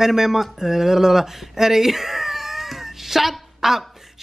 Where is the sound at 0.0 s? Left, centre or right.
Centre.